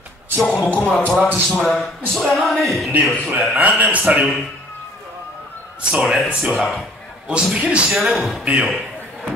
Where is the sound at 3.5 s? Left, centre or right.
Right.